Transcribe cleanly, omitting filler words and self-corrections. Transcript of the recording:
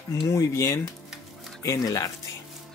muy bien en el arte.